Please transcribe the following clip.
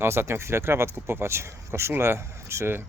Na ostatnią chwilę krawat kupować, koszulę czy